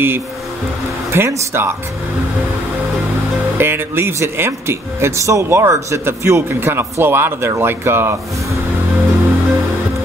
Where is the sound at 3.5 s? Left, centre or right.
Right.